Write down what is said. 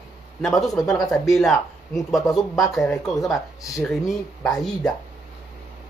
Na bato nyonso babima na kati ya Bela, mutu bato bazobattre record eza ba Jérémie Baida.